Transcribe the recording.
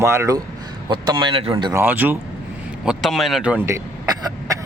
కుమారుడు, ఉత్తమమైనటువంటి రాజు, ఉత్తమమైనటువంటి.